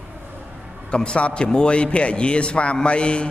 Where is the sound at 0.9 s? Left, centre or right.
Left.